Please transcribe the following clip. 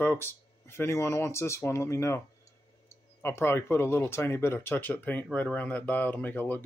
Folks, if anyone wants this one, let me know. I'll probably put a little tiny bit of touch-up paint right around that dial to make it look